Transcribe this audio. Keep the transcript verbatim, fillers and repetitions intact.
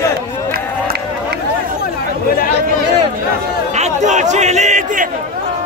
عدوشي ليدي.